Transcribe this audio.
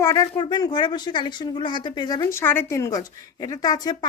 Order করবেন, ঘরে বসে কালেকশনগুলো হাতে পেয়ে যাবেন। 3.5 গজ, এটাতে আছে।